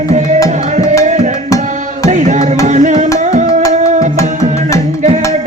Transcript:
செய்தார் வனமோ.